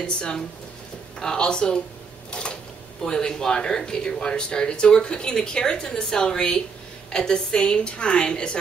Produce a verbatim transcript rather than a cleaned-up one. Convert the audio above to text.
Some uh, also boiling water. Get your water started. So we're cooking the carrots and the celery at the same time as